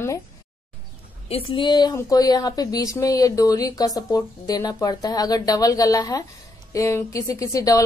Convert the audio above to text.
में, इसलिए हमको यहाँ पे बीच में ये डोरी का सपोर्ट देना पड़ता है। अगर डबल गला है, किसी किसी डबल।